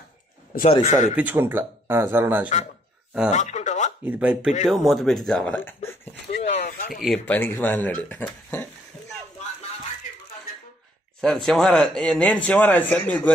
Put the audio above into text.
Sorry పిచ్చుకుంట్ల సర్వనాశనం. ఇది పెట్టావు, మూత పెట్టి చావాలి. ఏ పనికి మాలినాడు సార్. సింహరాజు, నేను సింహరాజు సార్, మీరు.